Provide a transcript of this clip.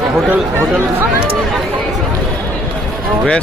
Hotel. West.